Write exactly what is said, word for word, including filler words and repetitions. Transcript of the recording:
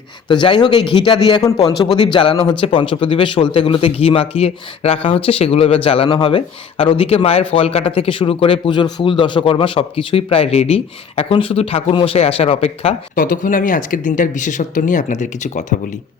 তো যাই হোক, এই ঘিটা দিয়ে এখন পঞ্চপ্রদীপ জ্বালানো হচ্ছে। পঞ্চপ্রদীপের সলতেগুলোতে ঘি মাখিয়ে রাখা হচ্ছে, সেগুলো এবার জ্বালানো হবে। আর ওদিকে মায়ের ফল কাটা থেকে শুরু করে পুজোর ফুল, দশকর্মা সব কিছুই প্রায় রেডি। এখন শুধু ঠাকুরমশাই আসার অপেক্ষা। ততক্ষণ আমি আজকের দিনটার বিশেষত্ব নিয়ে আপনাদের কিছু কথা বলি।